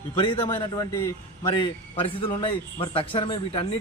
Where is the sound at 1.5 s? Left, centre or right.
Left.